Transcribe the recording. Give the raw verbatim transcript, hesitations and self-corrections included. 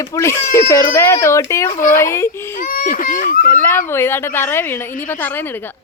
പുള്ളി വെറുതെ തോട്ടിയും പോയി, എല്ലാം പോയി. ദാണ്ടെ തറയെ വീണ്. ഇനിയിപ്പോ തറേന്ന് എടുക്കാം.